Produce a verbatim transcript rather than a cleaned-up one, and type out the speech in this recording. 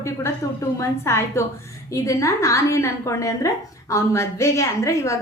ಕೂಡ to two months ಆಯಿತು. ಇದನ್ನ ನಾನೇನು ಅನ್ಕೊಂಡೆ ಅಂದರೆ, ಅವ್ನ ಮದುವೆಗೆ ಅಂದರೆ ಇವಾಗ.